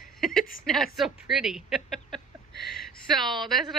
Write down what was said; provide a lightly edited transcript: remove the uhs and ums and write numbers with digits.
It's not so pretty. So that's what